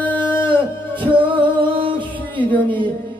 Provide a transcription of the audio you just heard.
척 시련이.